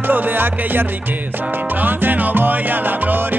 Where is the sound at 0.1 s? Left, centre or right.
Right.